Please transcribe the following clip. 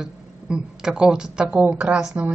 Какого-то такого красного.